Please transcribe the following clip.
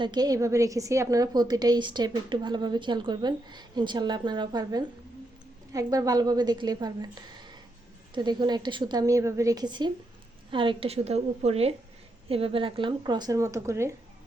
এভাবে রেখেছি। আপনারা প্রতিটা স্টেপ একটু ভালোভাবে খেয়াল করবেন, ইনশাল্লাহ আপনারাও পারবেন, একবার ভালোভাবে দেখলেই পারবেন। তো দেখুন, একটা সুতা আমি এভাবে রেখেছি আর একটা সুতা উপরে এভাবে রাখলাম ক্রসের মতো করে।